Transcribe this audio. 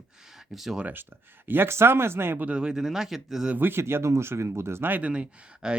і всього решта. Як саме з неї буде вийдений вихід, я думаю, що він буде знайдений.